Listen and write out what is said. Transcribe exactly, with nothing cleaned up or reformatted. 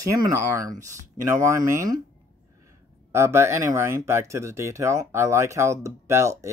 Human arms. You know what I mean? Uh, but anyway, back to the detail. I like how the belt